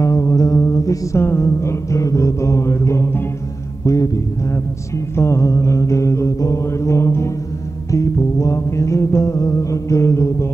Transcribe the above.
Out of the sun under the boardwalk, we'll be having some fun under the boardwalk. People walking above under the boardwalk.